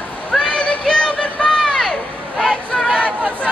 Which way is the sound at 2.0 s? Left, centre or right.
Left.